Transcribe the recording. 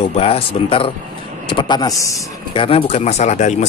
Coba sebentar cepat panas, karena bukan masalah dari mesin.